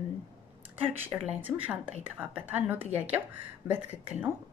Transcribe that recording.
Turkish Airlines ም ሻንጣ ይጠፋበታል ነው ጥያቄው። በትክክል ነው።